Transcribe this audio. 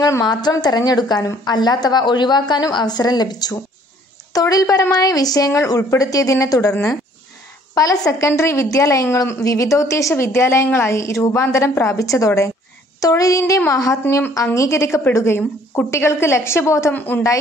മാത്രം തെരഞ്ഞെടുക്കാനും അല്ലാത്തവ ഒഴിവാക്കാനും അവസരം ലഭിച്ചു. തൊഴിൽപരമായ വിഷയങ്ങൾ ഉൾപ്പെടുത്തിയതിനെ തുടർന്ന് പല സെക്കൻഡറി വിദ്യാലയങ്ങളും വിവിധോദ്ദേശ വിദ്യാലയങ്ങളായി രൂപാന്തരം പ്രാപിച്ചതോടെ തൊഴിലിന്റെ മാഹാത്മ്യം അംഗീകരിക്കപ്പെടുകയും കുട്ടികൾക്ക് ലക്ഷ്യബോധം.